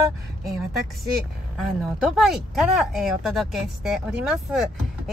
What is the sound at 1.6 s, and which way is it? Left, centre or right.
Speech, centre.